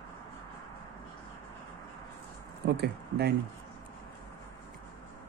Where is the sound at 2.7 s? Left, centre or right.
Right.